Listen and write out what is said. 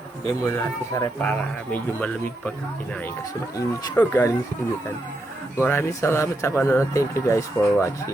Lagay muna natin sa ref para medyo malamig pagka kinain kasi mainit siya galing sa initan. Maraming salamat sa panonood. Thank you guys for watching.